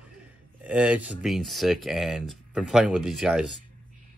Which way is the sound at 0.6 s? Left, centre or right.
Centre.